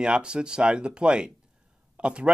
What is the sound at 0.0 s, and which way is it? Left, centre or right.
Speech, centre.